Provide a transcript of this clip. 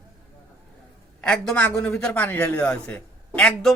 একদম আগুনের ভিতর পানি ঢেলে দেওয়া হয়েছে, একদম।